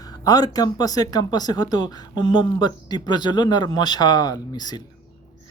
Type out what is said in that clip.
আর ক্যাম্পাসে ক্যাম্পাসে হতো মোমবাতি প্রজ্বলন আর মশাল মিছিল।